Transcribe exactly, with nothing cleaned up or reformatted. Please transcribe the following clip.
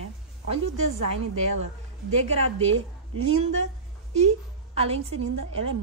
Olha o design dela, degradê, linda e, além de ser linda, ela é